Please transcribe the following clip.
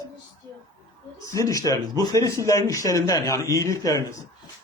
Sizin işleriniz. Bu Ferisilerin işlerinden, yani iyilikleriniz.